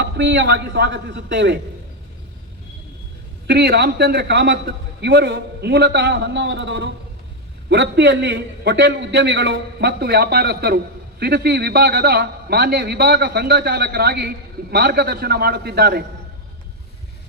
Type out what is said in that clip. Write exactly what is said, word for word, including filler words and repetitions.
ಆತ್ಮೀಯವಾಗಿ ಸ್ವಾಗತಿಸುತ್ತೇವೆ. ಶ್ರೀ ರಾಮಚಂದ್ರ ಕಾಮತ್ ಇವರು ಮೂಲತಃ ಹೊನ್ನಾವರದವರು, ವೃತ್ತಿಯಲ್ಲಿ ಹೋಟೆಲ್ ಉದ್ಯಮಿಗಳು ಮತ್ತು ವ್ಯಾಪಾರಸ್ಥರು. ಸಿರಸಿ ವಿಭಾಗದ ಮಾನ್ಯ ವಿಭಾಗ ಸಂಘ ಚಾಲಕರಾಗಿ ಮಾರ್ಗದರ್ಶನ ಮಾಡುತ್ತಿದ್ದಾರೆ.